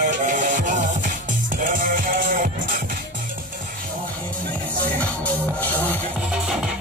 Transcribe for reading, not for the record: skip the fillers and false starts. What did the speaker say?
(no speech)